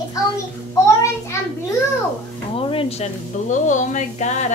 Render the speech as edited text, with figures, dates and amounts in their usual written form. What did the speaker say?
It's only orange and blue. Orange and blue. Oh my God.